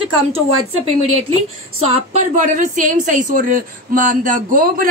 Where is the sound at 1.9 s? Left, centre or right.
Right.